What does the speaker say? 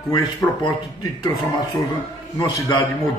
Com esse propósito de transformar Sousa numa cidade moderna.